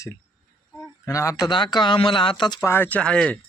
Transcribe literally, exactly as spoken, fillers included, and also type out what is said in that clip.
आणि आता दाखव आम्हाला, आताच पाहायचे आहे.